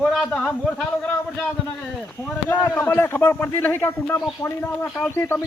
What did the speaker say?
બોર આ તો હા, બોર ચાલુ કરાવવો પડશે આ તો નકે ફુવારા. તમને ખબર પડતી નહીં કે કુંડામાં પાણી ના આવે? કાલથી તમે.